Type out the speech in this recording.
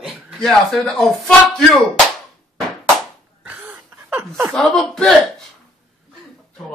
Yeah, say that. Oh, fuck you! You son of a bitch!